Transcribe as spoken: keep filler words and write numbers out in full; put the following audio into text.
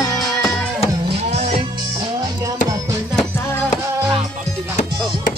Oh, gambar penatai.